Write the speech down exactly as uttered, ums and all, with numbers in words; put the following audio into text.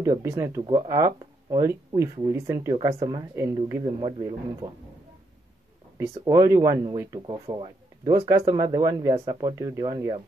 Your business to go up only if you listen to your customer and you give them what they're looking for. It's only one way to go forward. Those customers, the one we are supporting, the one we are.